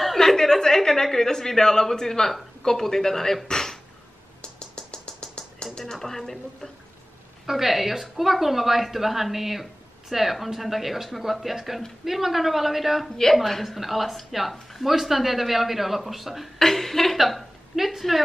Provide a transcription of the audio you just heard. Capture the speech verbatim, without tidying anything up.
Mä en tiedä, että se ehkä näkyy tässä videolla, mutta siis mä koputin tätä niin pff. En enää pahemmin, mutta. Okei, jos kuvakulma vaihtui vähän, niin se on sen takia, koska me kuvattiin äsken Vilman kanavalla video. Jep. Mä laitan sen tonne alas ja muistan teitä vielä videon lopussa. Mutta nyt ne.